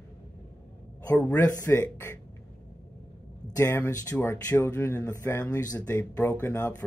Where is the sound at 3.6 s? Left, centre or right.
Left.